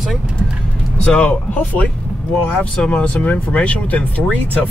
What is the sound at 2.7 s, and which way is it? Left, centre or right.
Speech, left.